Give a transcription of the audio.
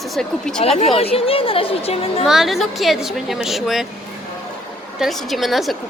Chcę sobie kupić ravioli. Ale na razie nie, na razie idziemy na. No ale no kiedyś będziemy szły. Teraz idziemy na zakupy.